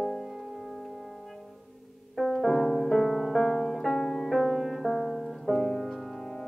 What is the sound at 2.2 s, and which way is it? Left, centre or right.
Music, centre.